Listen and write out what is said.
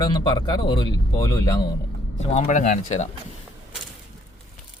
ഒന്നും പറക്കാറ് പോലും ഇല്ലാന്ന് തോന്നുന്നു. പക്ഷെ മാമ്പഴം കാണിച്ചു തരാം.